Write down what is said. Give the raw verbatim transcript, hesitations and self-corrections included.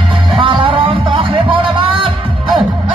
បាទ រងទាំងអស់គ្នាផងណាបាទ។ អឺ។